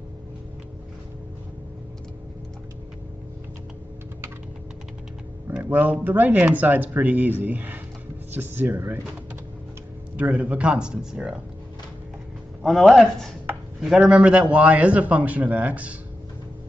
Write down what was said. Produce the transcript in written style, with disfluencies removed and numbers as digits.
Right, well, the right-hand side's pretty easy. It's just 0, right? Derivative of a constant, 0. On the left, you got to remember that y is a function of x.